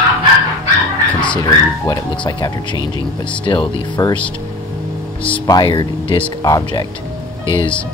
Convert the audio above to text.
considering what it looks like after changing, but still, the first spired disc object is